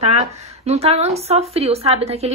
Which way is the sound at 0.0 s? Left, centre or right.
Right.